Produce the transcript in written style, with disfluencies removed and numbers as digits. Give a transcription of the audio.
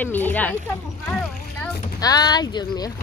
Mira. Está mojado a un lado. Ay, Dios mío.